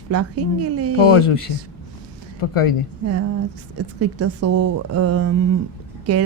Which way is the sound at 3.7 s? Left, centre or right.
Right.